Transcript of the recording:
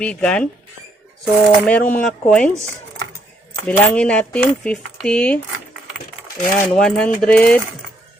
Kaibigan. So, merong mga coins. Bilangin natin, 50. Ayan, 100.